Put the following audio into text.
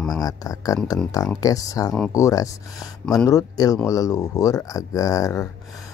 Mengatakan tentang kesang kuras menurut ilmu leluhur agar